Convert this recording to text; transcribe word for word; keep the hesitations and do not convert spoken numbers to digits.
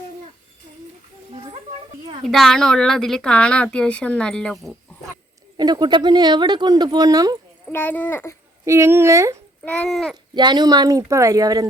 ഇതാണ് ഉള്ളതിൽ കാണാൻ അത്യാവശ്യം നല്ല പൂ. എന്റെ കുട്ടപ്പനെ എവിടെ കൊണ്ടുപോകണം? എങ്ങ്? ജാനു മാമി ഇപ്പൊ വരും. അവരെ.